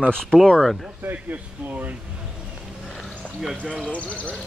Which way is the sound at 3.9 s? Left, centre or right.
Left.